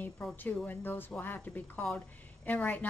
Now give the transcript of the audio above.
April too, and those will have to be called. And right now,